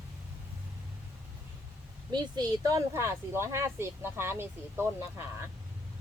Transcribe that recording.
มีสี่ต้นค่ะ450นะคะ มีสี่ต้นนะคะ